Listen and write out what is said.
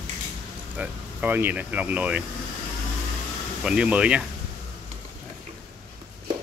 Đấy, các bác nhìn này, lòng nồi còn như mới nhá.